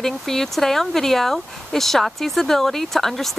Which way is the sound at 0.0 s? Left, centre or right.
Centre.